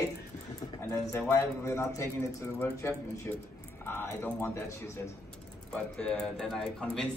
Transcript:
And then said, why we're not taking it to the World Championship? I don't want that, she said. But then I convinced.